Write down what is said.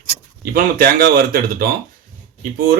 இப்போ நம்ம தேங்காய் வறுத்து எடுத்துட்டோம். இப்போ ஒரு